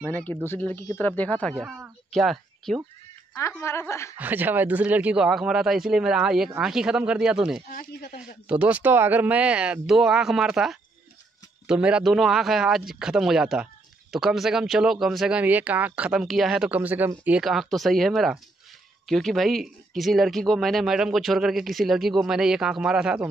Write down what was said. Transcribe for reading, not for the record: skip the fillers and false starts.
मैंने कि दूसरी लड़की की तरफ देखा था क्या? हाँ। क्या क्यों? आँख मारा था। अच्छा, मैं दूसरी लड़की को आँख मारा था, इसलिए मेरा एक आँख ही ख़त्म कर दिया तूने। आँख ही खत्म कर। तो दोस्तों अगर मैं दो आँख मारता तो मेरा दोनों आँख आज ख़त्म हो जाता। तो कम से कम चलो, कम से कम एक आँख ख़त्म किया है तो कम से कम एक आँख तो सही है मेरा। क्योंकि भाई किसी लड़की को मैंने, मैडम को छोड़ करके किसी लड़की को मैंने एक आँख मारा था तो।